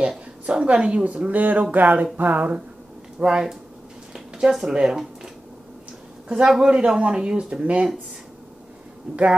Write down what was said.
So I'm going to use a little garlic powder, right? Just a little. Because I really don't want to use the mince.